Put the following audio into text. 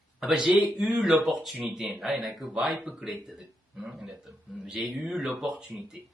அப்ப j'ai eu l'opportunité எனக்கு வாய்ப்பு கிடைத்தது. J'ai eu l'opportunité.